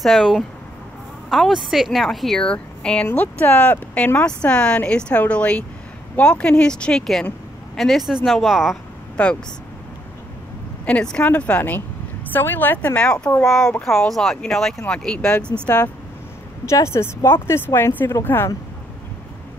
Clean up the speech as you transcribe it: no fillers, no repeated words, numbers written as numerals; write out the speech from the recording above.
So I was sitting out here and looked up, and my son is totally walking his chicken. And this is no lie, folks. And it's kind of funny. So we let them out for a while because, like, you know, they can like eat bugs and stuff. Justice, walk this way and see if it'll come.